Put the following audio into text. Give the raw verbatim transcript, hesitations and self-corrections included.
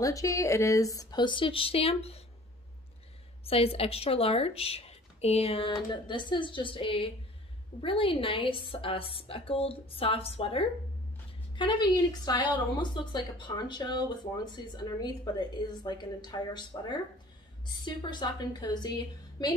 It is postage stamp, size extra large, and this is just a really nice uh, speckled soft sweater. Kind of a unique style. It almost looks like a poncho with long sleeves underneath, but it is like an entire sweater. Super soft and cozy. Main